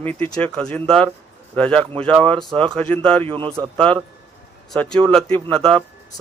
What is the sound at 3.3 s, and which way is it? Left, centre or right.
Speech, right.